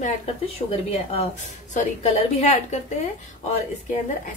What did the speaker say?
Add करते हैं, sugar भी, सॉरी कलर भी ऐड करते हैं और इसके अंदर।